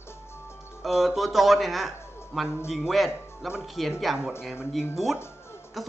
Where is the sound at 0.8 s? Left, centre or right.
Centre.